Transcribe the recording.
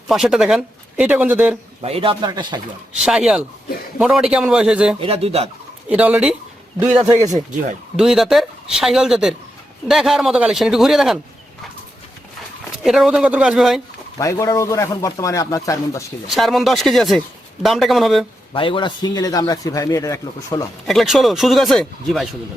পাশেরটা দেখান, এটা কোন জাতের? ভাই, এটা আপনার একটা শাহিওয়াল। শাহিওয়াল। মোটামুটি কেমন বয়স হয়েছে? এটা দুই দাঁত। এটা অলরেডি দুই দাঁত হয়ে গেছে। জি ভাই। দুই দাঁতের শাহিওয়াল জাতের, দেখার মতো কালেকশন। একটু ঘুরিয়ে দেখান। এটার ওজন কতটুকু আসবে ভাই? ভাই, গোড়ার ওজন এখন বর্তমানে আপনার 4 মণ 10 কেজি। 4 মণ 10 কেজি আছে। দামটা কেমন হবে? ভাই, গোড়া সিঙ্গেলে দাম রাখছি ভাই আমি এটার 1,16,000। 1,16,000। সুযোগ আছে? জি ভাই, সুযোগ।